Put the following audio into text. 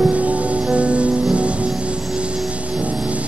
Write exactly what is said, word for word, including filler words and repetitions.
(no speech)